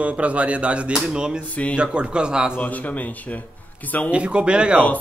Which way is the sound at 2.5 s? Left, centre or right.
Left.